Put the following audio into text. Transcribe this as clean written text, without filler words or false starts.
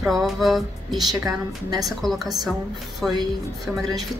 Prova e chegar nessa colocação foi uma grande vitória.